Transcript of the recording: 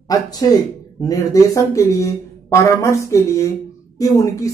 अच्छे निर्देशन के लिए, परामर्श के लिए कि उनकी।